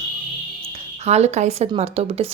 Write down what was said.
ಹಾಲು ಕಾಯಿಸೋದು ಮರ್ತೋಗ್ಬಿಟ್ಟೆ.